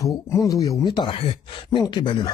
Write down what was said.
منذ يوم طرحه من قبل.